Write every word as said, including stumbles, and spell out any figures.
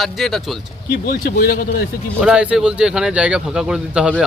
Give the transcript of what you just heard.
রাজ্যে এটা চলছে। কি বলছে বহিরাগতরা এসে কি? ওরা এসে বলছে এখানে জায়গা ফাঁকা করে দিতে হবে।